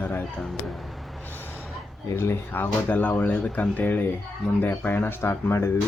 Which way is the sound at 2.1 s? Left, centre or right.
Left.